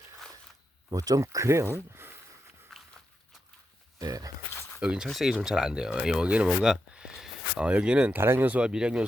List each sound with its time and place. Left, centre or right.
0.9 s speech: right
2.7 s walk: centre
3.9 s speech: right
4.8 s speech: centre
8.1 s speech: right; by 9.0 s centre